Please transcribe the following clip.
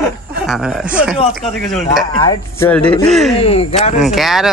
सोल्टी। गाह्रो।